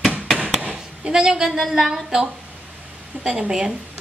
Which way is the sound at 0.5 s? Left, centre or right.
Right.